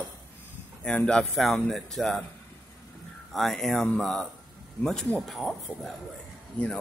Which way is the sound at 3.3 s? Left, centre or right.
Centre.